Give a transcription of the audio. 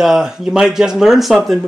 You might just learn something.